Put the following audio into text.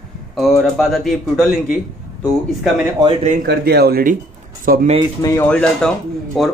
और अब बात आती है प्यूटालिन की, तो इसका मैंने ऑयल ड्रेन कर दिया है ऑलरेडी। सो अब मैं इसमें ये ऑयल डालता हूँ और।